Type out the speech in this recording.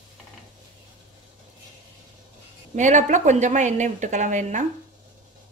மேலாப்பில் கொஞ்சமாக எண்ணெய் விட்டுக்கலாம் வேணா.